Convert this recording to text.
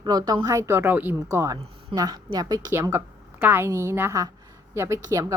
เราต้องให้ตัวเราอิ่มก่อนนะอย่าไปเขียมกับกายนี้นะคะ อย่าไปเขียมกับ